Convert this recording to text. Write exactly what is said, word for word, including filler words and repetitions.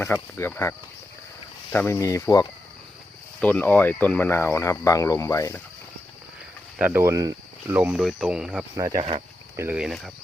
นะครับ เกือบหัก ถ้าไม่มีพวก ต้นอ้อยต้นมะนาวนะครับบังลมไว้นะครับ ถ้าโดนลมโดยตรงนะครับ น่าจะหักไปเลยนะครับ